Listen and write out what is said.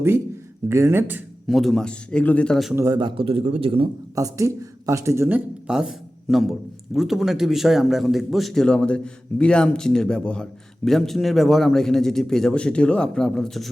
Grenade, মধুমাস, এগুলো দিয়ে তারা সুন্দরভাবে বাক্য তৈরি করবে, যে কোনো পাঁচটির জন্য 5 নম্বর। গুরুত্বপূর্ণ একটি বিষয় আমরা এখন দেখব, সেটি হলো আমাদের বিরাম চিহ্নের ব্যবহার। বিরাম চিহ্নের ব্যবহার আমরা এখানে যেটি পেয়ে যাব সেটি হলো আপনারা আপনাদের ছোটো।